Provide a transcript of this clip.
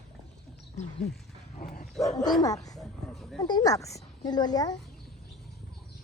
Antoy Max? Antoy Max? Niluwal ya?